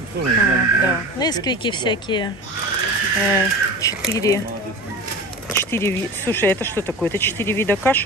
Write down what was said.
Да. Несквики всякие. 4. Слушай, это что такое? Это 4 вида каш.